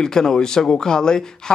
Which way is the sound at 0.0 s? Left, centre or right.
Left.